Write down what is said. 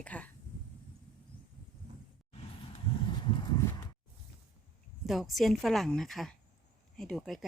ค่ะ ดอกเสี้ยนฝรั่งนะคะ ให้ดูใกล้ๆ